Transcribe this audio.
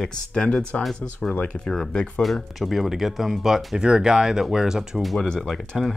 Extended sizes where like if you're a Bigfooter, you'll be able to get them. But if you're a guy that wears up to, what is it, like a 10.5